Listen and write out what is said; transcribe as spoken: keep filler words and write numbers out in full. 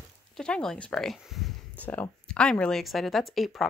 detangling spray. So I'm really excited. That's eight products.